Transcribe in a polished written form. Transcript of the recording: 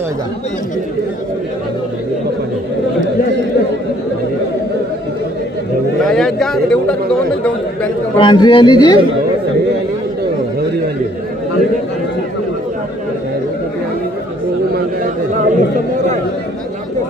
पांढरी आली जी.